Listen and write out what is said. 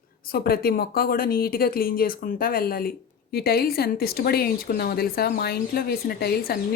So ప్రతి మొక్క కూడా నీట్గా క్లీన్ చేసుకుంటా వెళ్ళాలి. ఈ టైల్స్ ఎంత ఇష్టపడి వేయించుకున్నామో తెలుసా? మా ఇంట్లో వేసిన టైల్స్ అన్ని.